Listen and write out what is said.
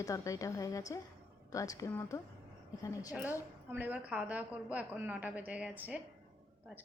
তরকারিটা হয়ে গেছে। তো আজকের মতো এখানেই চলো আমরা এবার খাওয়া দাওয়া করবো, এখন 9টা বেজে গেছে। তো।